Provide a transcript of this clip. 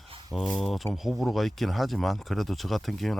좀 호불호가 있긴 하지만 그래도 저 같은 경우는.